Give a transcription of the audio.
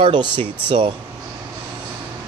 Seat, so.